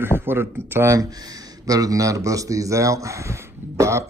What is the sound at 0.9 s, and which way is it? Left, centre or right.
Speech, right.